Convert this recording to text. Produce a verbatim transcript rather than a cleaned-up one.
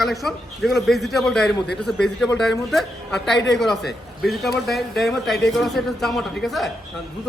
Collection, যেগুলো vegetable ডাইয়ের মধ্যে। এটা হচ্ছে ভেজিটেবল ডাইয়ের মধ্যে আর টাই ডাই করা আছে। ভেজিটেবল ডাইয়ের মধ্যে টাই ডাই করা আছে। এটা হচ্ছে জামাটা, ঠিক আছে? দ্রুত।